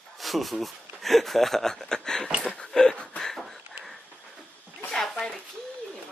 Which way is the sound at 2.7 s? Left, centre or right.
Centre.